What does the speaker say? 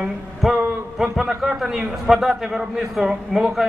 По накатаній спадати виробництво молока.